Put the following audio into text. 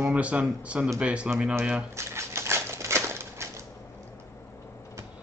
Want me to send the base, let me know, yeah.